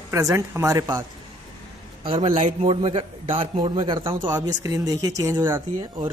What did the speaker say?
Present हमारे पास। अगर मैं लाइट मोड में, डार्क मोड में करता हूँ तो आप ये स्क्रीन देखिए चेंज हो जाती है और।